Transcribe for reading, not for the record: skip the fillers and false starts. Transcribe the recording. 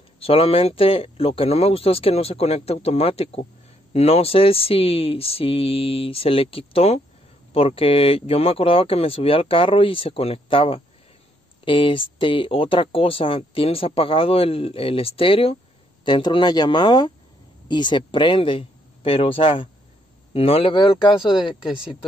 Solamente lo que no me gustó es que no se conecta automático. No sé si se le quitó, porque yo me acordaba que me subía al carro y se conectaba. Otra cosa, tienes apagado el estéreo, te entra una llamada y se prende. Pero, o sea, no le veo el caso de que si tú